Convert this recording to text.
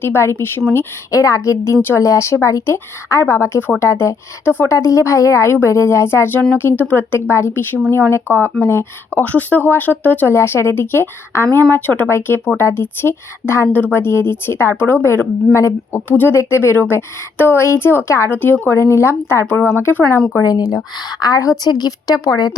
বাড়ি পিসিমণি এর আগের দিন চলে আসে বাড়িতে আর বাবাকে ফোঁটা দেয়। তো ফোঁটা দিলে ভাইয়ের আয়ু বেড়ে যায়, যার জন্য কিন্তু প্রত্যেক বাড়ি পিসিমণি অনেক মানে অসুস্থ হওয়া সত্ত্বেও চলে আসে। আর এদিকে আমি আমার ছোটো ভাইকে ফোঁটা দিচ্ছি, ধান দুর্বা দিয়ে দিচ্ছি, তারপরেও মানে পুজো দেখতে বেরোবে। তো এই যে ওকে আরতিও করে নিলাম, তারপরেও আমাকে প্রণাম করে নিল। আর হচ্ছে গিফটটা পরে।